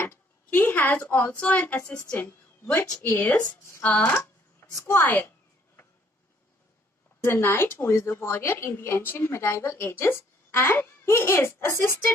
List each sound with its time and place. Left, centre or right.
0.0 s a woman's voice: left
4.6 s a woman's voice: left
4.9 s a woman's voice: left
7.3 s a woman's voice: left